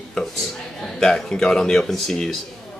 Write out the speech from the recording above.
Boats that can go out on the open seas.